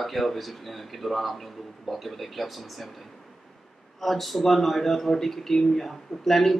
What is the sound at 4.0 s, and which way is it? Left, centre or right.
Speech, centre.